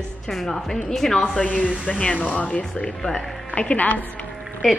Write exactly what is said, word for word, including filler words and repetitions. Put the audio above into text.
Just turn it off. And you can also use the handle, obviously, but I can ask it.